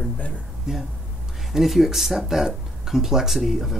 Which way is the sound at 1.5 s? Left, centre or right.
Centre.